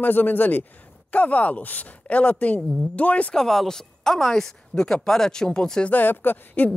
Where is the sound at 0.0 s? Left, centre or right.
Left.